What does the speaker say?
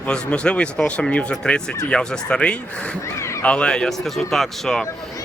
Можливо, із-за того, що мені вже 30 і я вже старий, але я скажу так, що.